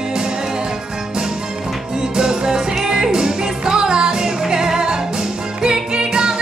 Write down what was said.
人差し指空に向け引き金。